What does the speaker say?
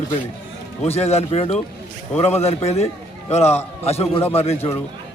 చనిపోయింది, పోసే చనిపోయాడు, కొమరమ్మ చనిపోయింది, ఇవాళ అశోక్ కూడా మరణించాడు.